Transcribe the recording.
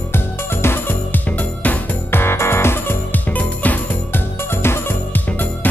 (no speech)